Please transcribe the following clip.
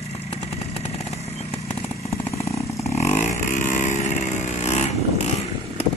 (no speech)